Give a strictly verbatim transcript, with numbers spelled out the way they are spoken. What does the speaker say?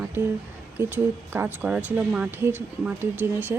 মাটির কিছু কাজ করা ছিল, মাটির মাটির জিনিসের।